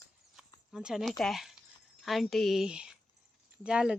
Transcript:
ಅಂಚ ನೆಟೆ ಆಂಟಿ ಜಾಲ.